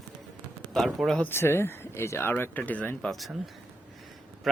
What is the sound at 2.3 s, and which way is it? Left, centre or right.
Speech, left.